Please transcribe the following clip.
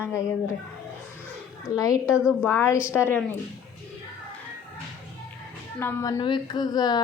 ಆಗ್ಯದ ರೀ. ಲೈಟ್ ಅದು ಭಾಳ ಇಷ್ಟ ರೀ ಅವ್ನಿಗೆ. ನಮ್ಮ ಮನ್ವಿಕ್ಗೆ.